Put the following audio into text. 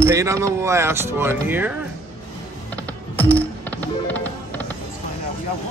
Paid on the last one here. Let's find out. We got